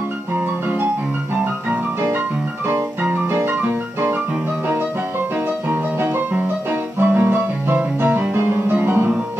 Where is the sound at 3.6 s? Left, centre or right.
Right.